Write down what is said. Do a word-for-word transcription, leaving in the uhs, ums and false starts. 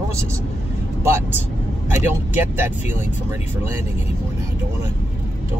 Horses. But I don't get that feeling from Ready for Landing anymore now. I don't wanna, don't.